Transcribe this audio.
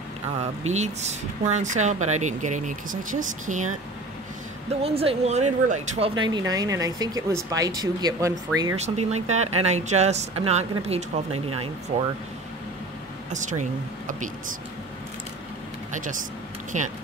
Beads were on sale, but I didn't get any because I just can't. The ones I wanted were like $12.99, and I think it was buy two, get one free or something like that. And I'm not going to pay $12.99 for a string of beads. I just can't.